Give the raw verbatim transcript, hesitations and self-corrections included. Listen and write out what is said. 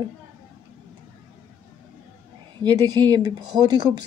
ये देखें, ये भी बहुत ही खूबसूरत।